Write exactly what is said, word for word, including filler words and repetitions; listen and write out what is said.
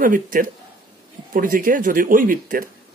বৃত্তের পরিধিকে যদি ওই বৃত্তের।